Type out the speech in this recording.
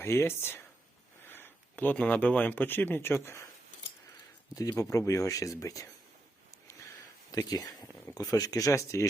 Есть. Плотно набиваємо подшипничок. Тоді попробую його ще збити. Такі кусочки жесті і.